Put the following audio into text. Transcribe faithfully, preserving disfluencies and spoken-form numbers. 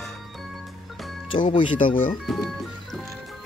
적어 보이시다고요?